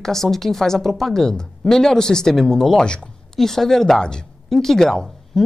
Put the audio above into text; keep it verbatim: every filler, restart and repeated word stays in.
De quem faz a propaganda. Melhora o sistema imunológico? Isso é verdade. Em que grau?